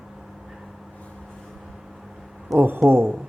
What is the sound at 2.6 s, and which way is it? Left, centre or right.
Speech, right.